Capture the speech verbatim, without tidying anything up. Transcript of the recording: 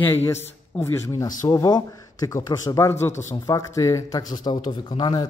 Nie jest uwierz mi na słowo, tylko proszę bardzo, to są fakty, tak zostało to wykonane.